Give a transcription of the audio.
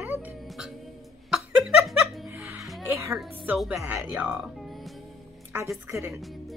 It hurt so bad, y'all. I just couldn't.